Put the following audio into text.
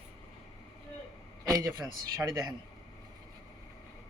এই যে ফ্রেন্ডস, শাড়ি দেখেন।